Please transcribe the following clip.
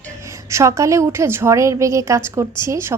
সকালে উঠে ঝড়ের বেগে কাজ করছি।